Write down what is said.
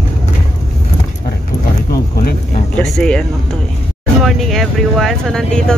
Aray ko, aray ko, ang kulit. Ang kulit. Kasi ano to eh. Good morning, everyone. So nandito